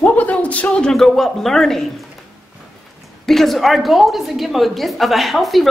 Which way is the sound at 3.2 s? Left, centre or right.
Centre.